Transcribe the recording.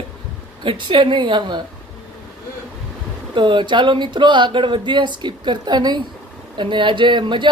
ઘટશે નહીં આમાં. તો ચાલો મિત્રો, આગળ વધીએ, સ્કીપ કરતા નહીં અને આજે મજા.